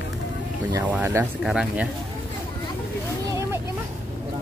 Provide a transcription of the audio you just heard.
Punya wadah sekarang ya.